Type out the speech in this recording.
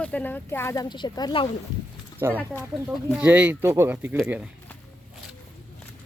होतं ना की आज आमच्या शेतावर लावणी. चला. चला तर आपण बघूया. जय तो बघा तिकडे गेला.